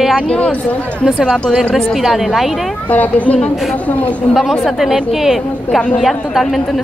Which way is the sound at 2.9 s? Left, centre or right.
Left.